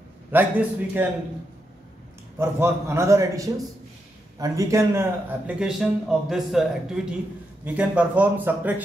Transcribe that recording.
Like this we can perform another additions, and we can application of this activity, we can perform subtraction.